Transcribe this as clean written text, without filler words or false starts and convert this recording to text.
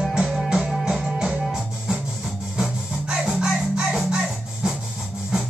(no speech)